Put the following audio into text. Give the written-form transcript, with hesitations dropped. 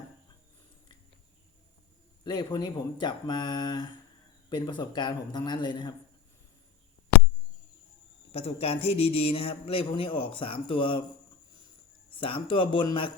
เลขพวกนี้ผมจับมาเป็นประสบการณ์ผมทั้งนั้นเลยนะครับ ประสบการณ์ที่ดีๆนะครับ เลขพวกนี้ออก3ตัว3ตัวบนมา